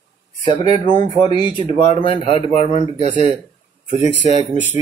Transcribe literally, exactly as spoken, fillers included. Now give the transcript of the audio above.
Separate room for each department, her department जैसे physics है, chemistry.